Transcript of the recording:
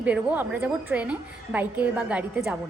বেরোবো। আমরা যাবো ট্রেনে, বাইকে বা গাড়িতে যাবো।